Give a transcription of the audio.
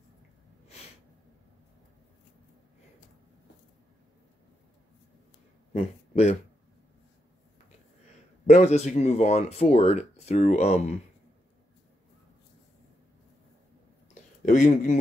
Yeah. But now with this, we can move on forward through, yeah, we can